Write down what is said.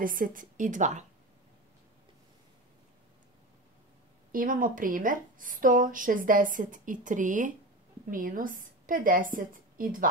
Imamo primer 163 minus 52.